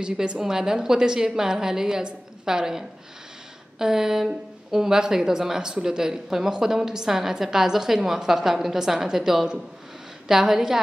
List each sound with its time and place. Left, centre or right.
0.0 s a woman's voice: right